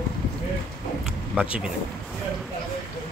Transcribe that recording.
맛집이네.